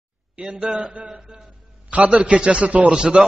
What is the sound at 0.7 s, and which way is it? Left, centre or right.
Speech, right.